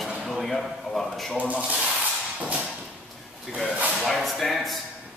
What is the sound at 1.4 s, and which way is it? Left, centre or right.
Speech, right.